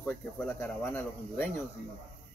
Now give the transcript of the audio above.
Fue que fue la caravana de los hondureños y